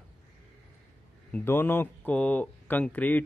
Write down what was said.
दोनों को कंक्रीट।